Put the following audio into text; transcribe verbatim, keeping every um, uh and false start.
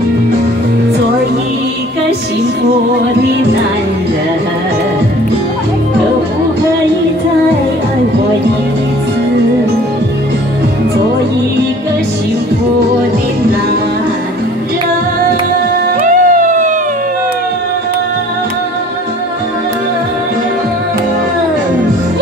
做一个幸福的男人，可不可以再爱我一次？做一个幸福的男人。